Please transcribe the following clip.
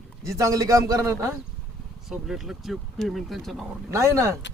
जी चांगली काम करणार हा? सबलेटला पेमेंट त्यांच्या नावावर. नाही ना.